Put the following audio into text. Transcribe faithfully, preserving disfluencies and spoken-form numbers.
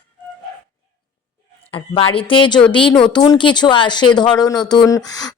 আর বাড়িতে যদি নতুন কিছু আসে, ধরো নতুন।